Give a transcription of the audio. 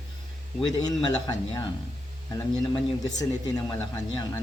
Within Malacanang. Alam niyo naman yung vicinity ng Malacanang.